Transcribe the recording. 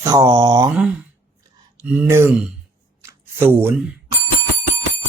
210